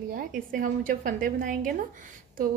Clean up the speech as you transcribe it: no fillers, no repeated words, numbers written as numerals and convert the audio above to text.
लिया है। इससे हम जब फंदे बनाएंगे ना तो।